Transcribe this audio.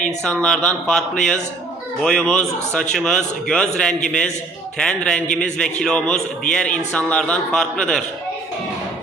İnsanlardan farklıyız. Boyumuz, saçımız, göz rengimiz, ten rengimiz ve kilomuz diğer insanlardan farklıdır.